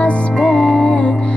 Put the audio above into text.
Spent.